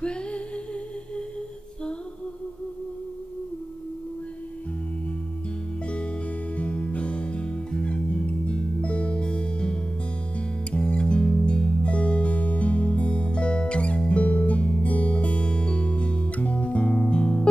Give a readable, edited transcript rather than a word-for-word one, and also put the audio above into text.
Breath away.